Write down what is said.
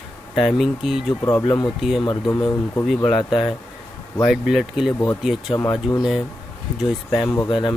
Timing की जो problem होती है मर्दों में उनको भी बढ़ाता है। वाइट ब्लड के लिए बहुत ही अच्छा माजून है, जो स्पैम वगैरह।